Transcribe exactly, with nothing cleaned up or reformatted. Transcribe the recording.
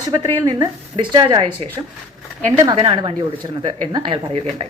ആശുപത്രിയിൽ നിന്ന് ഡിസ്ചാർജ് ആയ ശേഷം എന്റെ മകനാണ് വണ്ടി ഓടിച്ചിരുന്നത് എന്ന് അയാൾ പറയുകയുണ്ടായി.